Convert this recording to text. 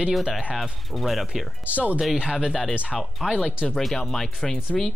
Video that I have right up here. So there you have it. That is how I like to break out my Crane 3.